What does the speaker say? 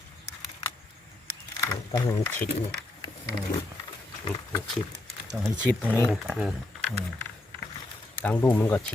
ต้องให้มันชิดนี่ มันชิด ต้องให้ชิดตรงนี้ ตั้งดูมันก็ชิด